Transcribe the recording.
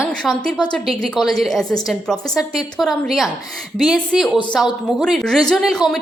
Santirbazar degree কলেজের assistant professor Tirtharam Reang, BSc ও south Muhuri regional.